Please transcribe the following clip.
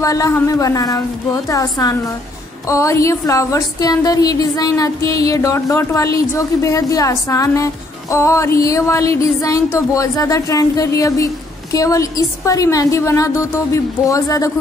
वाला हमें बनाना बहुत आसान है। और ये फ्लावर्स के अंदर ही डिज़ाइन आती है, ये डॉट डॉट वाली, जो कि बेहद ही आसान है। और ये वाली डिज़ाइन तो बहुत ज़्यादा ट्रेंड कर रही है अभी, केवल इस पर ही मेहंदी बना दो तो भी बहुत ज़्यादा।